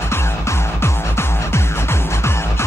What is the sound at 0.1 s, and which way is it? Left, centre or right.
Music, left.